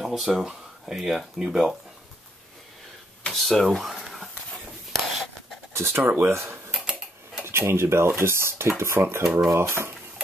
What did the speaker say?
Also, a new belt. So, to start with, to change the belt, just take the front cover off.